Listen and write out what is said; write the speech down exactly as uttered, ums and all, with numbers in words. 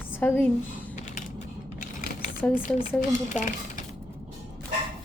Sarıymış. Sarı sarı sarı burada.